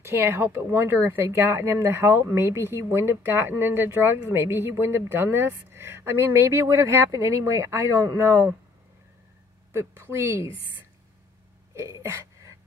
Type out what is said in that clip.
Can't help but wonder if they'd gotten him the help, maybe he wouldn't have gotten into drugs. Maybe he wouldn't have done this. I mean, maybe it would have happened anyway. I don't know. But please,